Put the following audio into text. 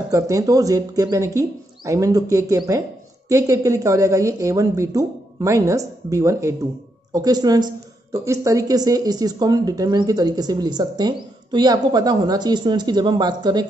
करते हैं तो जेड कैप यानी कि I mean जो के कैप है, के कैप के लिए क्या हो जाएगा ये a1 b2 minus b1 a2। Okay students, तो इस तरीके से इस चीज़ को हम डिटरमिनेंट के तरीके से भी लिख सकते हैं। तो ये आपको पता होना चाहिए स्टूडेंट्स की जब हम बात कर रहे हैं।